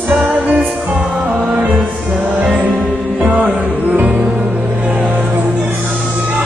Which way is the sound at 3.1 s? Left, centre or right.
Right.